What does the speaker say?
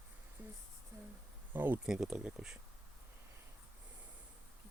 To jest ten. No, utnij go tak jakoś.